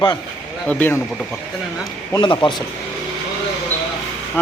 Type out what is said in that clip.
ஒரு பிரியாணி ஒன்று போட்டுப்பா. ஒன்று தான் பார்சல்.